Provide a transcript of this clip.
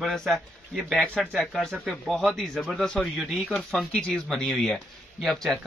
जबरदस्त है। ये back side check कर सकते हो, बहुत ही जबरदस्त और यूनिक और फंकी चीज बनी हुई है। ये आप चेक।